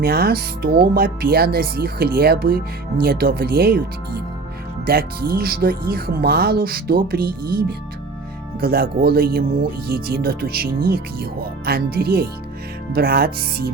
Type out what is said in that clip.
Стома пенази хлебы не довлеют им, да киждо их мало что приимет. Глагола ему един от ученик его, Андрей, брат Симона.